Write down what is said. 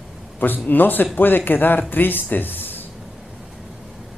Pues no se puede quedar tristes.